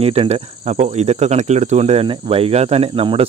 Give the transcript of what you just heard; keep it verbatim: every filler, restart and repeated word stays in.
തുടങ്ങിയിട്ടുണ്ട്. അപ്പോൾ ഇതൊക്കെ കണക്കിലെടുത്തുകൊണ്ട് തന്നെ വൈകാതെ തന്നെ നമ്മുടെ